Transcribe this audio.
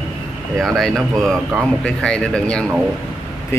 Thì ở đây nó vừa có một cái khay để đựng nhang nụ. Phía